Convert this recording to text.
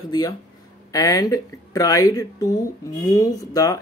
दिया। And tried to move the